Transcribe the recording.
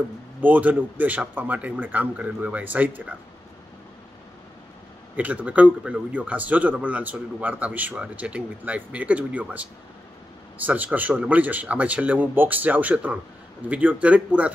બોધ અને ઉપદેશ આપવા માટે એમણે કામ કરેલું એવા એ સાહિત્યકાર. એટલે તમે કહ્યું કે પેલો વિડીયો ખાસ જોજો, રમણલાલ સોનીનું વાર્તા વિશ્વ અને chatting with life બે એક જ વિડીયોમાં છે. સર્ચ કરશો એટલે મળી જશે. આમાં છેલ્લે હું બોક્સ જે આવશે ત્રણ વિડીયો દરેક પૂરા.